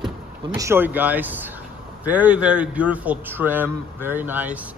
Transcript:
Let me show you guys. Very, very beautiful trim, very nice.